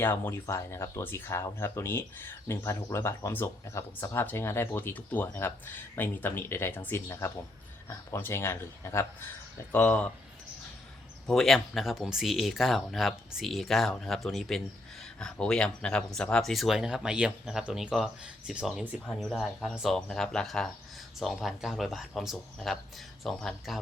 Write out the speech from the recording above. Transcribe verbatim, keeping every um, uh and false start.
ยาว Modify นะครับตัวสีขาวนะครับตัวนี้ พันหกร้อย บาทพร้อมส่งนะครับผมสภาพใช้งานได้ปกติทุกตัวนะครับไม่มีตำหนิใดๆทั้งสิ้นนะครับผมอ่ะพร้อมใช้งานเลยนะครับ แล้วก็ Power Amp นะครับผม ซี เอ เก้า นะครับ ซี เอ เก้า นะครับตัวนี้เป็นอ่า Power Amp นะครับผมสภาพสวยๆนะครับมาเยี่ยมนะครับตัวนี้ก็ สิบสอง นิ้ว สิบห้า นิ้วได้ค่าละสองนะครับราคา สองพันเก้าร้อย บาทพร้อมส่งนะครับ สองพันเก้าร้อย